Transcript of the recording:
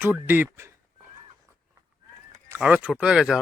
প্রচুর ডিপ, আরো ছোট হয়ে গেছে।